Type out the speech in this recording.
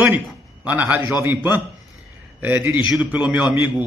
Pânico, lá na Rádio Jovem Pan, dirigido pelo meu amigo